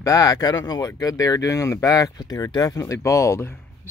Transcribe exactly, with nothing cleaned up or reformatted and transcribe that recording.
Back, I don't know what good they are doing on the back, but they are definitely bald.